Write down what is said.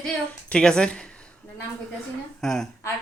ঠিক আছে। নাম কইতাছি না। হ্যাঁ। আর।